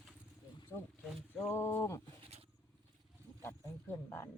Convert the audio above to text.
แกงส้มแกงส้ม ตัดไปให้เพื่อนบ้าน